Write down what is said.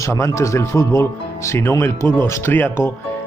Amantes del fútbol, sinón el pueblu austríacu.